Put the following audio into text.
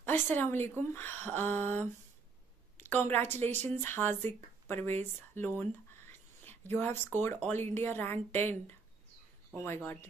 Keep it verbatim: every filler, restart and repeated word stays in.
Assalamu alaikum. Uh, congratulations, Haziq Parvez Lone. You have scored All India rank ten. Oh my God.